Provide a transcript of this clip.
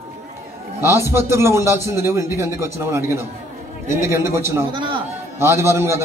ఆసుపత్రిలో ఉండాల్సింది నువ్వు ఇంటికి ఎందుకు వచ్చినావు అని అడిగినాం. ఎందుకు వచ్చినావు? ఆదివారం కదా.